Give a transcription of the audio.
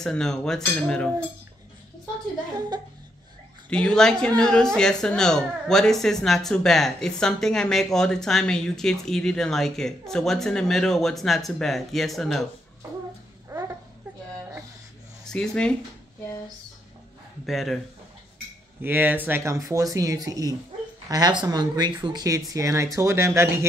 Or no? What's in the middle? It's not too bad. Do you like your noodles? Yes or no? What is this not too bad? It's something I make all the time and you kids eat it and like it. So what's in the middle? What's not too bad? Yes or no? Yes. Excuse me? Yes. Better. Yeah, it's like I'm forcing you to eat. I have some ungrateful kids here and I told them that behavior.